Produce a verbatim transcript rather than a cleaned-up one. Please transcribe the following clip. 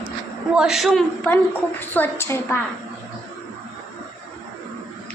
Washroom पण खूप स्वच्छ आहे पहा.